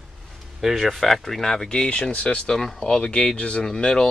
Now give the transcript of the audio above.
There's your factory navigation system, all the gauges in the middle.